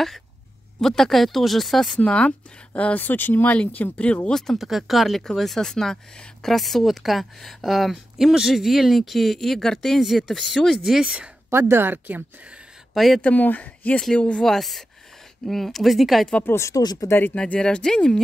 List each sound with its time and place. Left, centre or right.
0.7 s speech: centre
2.0 s speech: left
3.5 s speech: left
4.3 s speech: centre
4.6 s speech: centre
11.5 s a woman's voice: right
12.9 s speech: centre
13.2 s speech: left
14.4 s speech: centre
16.5 s speech: left
17.4 s speech: centre